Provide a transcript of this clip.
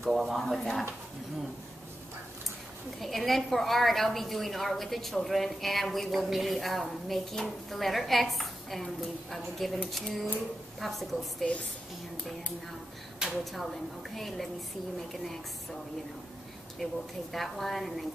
Go along with that. Okay, and then for art, I'll be doing art with the children, and we will be making the letter X, and I will give them two popsicle sticks, and then I will tell them, okay, let me see you make an X. So, you know, they will take that one and then